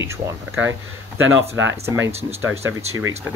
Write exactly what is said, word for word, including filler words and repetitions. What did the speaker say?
Each one, okay? Then after that, it's a maintenance dose every two weeks, but